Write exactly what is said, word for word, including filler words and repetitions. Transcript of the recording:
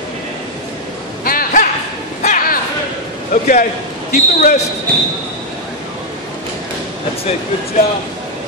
Ha! Ha! Ha! Okay, keep the wrist. That's it, good job.